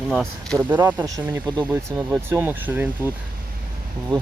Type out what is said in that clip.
У нас карбюратор, що мені подобається на 27-х, що він тут в